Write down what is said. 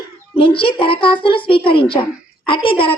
నుంచి దరఖాస్తులు స్వీకరించాం. అట్టి.